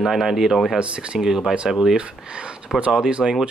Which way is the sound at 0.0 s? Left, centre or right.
Centre.